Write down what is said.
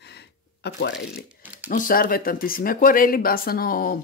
Acquarelli. Non serve tantissimi acquarelli, bastano.